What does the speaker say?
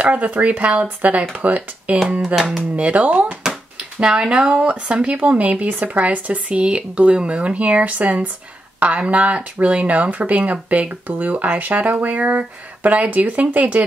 Are the three palettes that I put in the middle. Now I know some people may be surprised to see Blumoon here since I'm not really known for being a big blue eyeshadow wearer, but I do think they did